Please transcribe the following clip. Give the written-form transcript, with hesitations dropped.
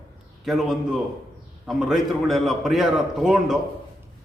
ಕೆಲವೊಂದು ನಮ್ಮ ರೈತರುಗಳೆಲ್ಲ ಪರಿಹಾರ ತಗೊಂಡು.